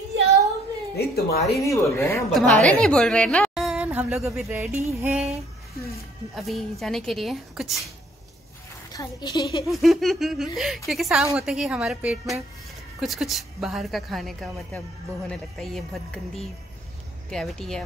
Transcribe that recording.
नहीं तुम्हारी नहीं बोल रहे हैं, हम तुम्हारे नहीं बोल रहे ना। हम लोग अभी रेडी हैं अभी जाने के लिए कुछ खाने के लिए, क्योंकि शाम होते ही हमारे पेट में कुछ कुछ बाहर का खाने का मतलब वो होने लगता है। ये बहुत गंदी ग्रेविटी है।